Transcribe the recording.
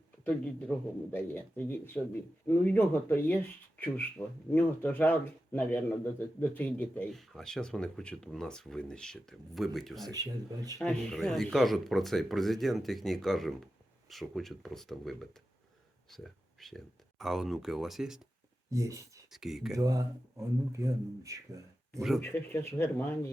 Тоді другому дає, тоді собі. Ну, в нього то є чувство, в нього то жаль, мабуть, до цих дітей. А зараз вони хочуть нас винищити, вибити усіх. А зараз, бачите, А що? І кажуть про цей президент їхній каже, що хочуть просто вибити. Все, вщент. А онуки у вас є? Є. Скільки? Два онуки і онучка. Внучка зараз в Германії.